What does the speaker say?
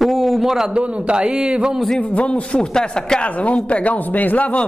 O morador não está aí, vamos furtar essa casa, vamos pegar uns bens lá, vamos.